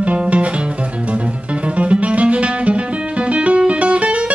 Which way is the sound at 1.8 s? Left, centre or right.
Right.